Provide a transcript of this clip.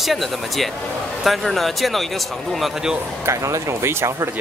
线的这么建，但是呢，建到一定程度呢，它就改成了这种围墙式的结。